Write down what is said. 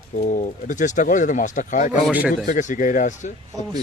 তো একটু চেষ্টা করো যাতে মাছটা খায়, কারণ দূর দূর থেকে শিকারীরা আসছে সত্যি।